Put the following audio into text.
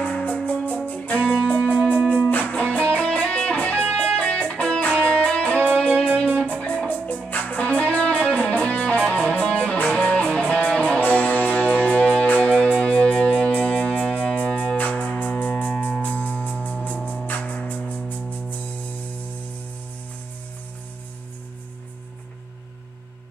(no speech)